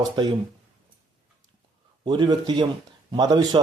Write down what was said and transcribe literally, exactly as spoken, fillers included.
അവസ്ഥയും. ഒരു വ്യക്തിയും മതവിശ്വാസ.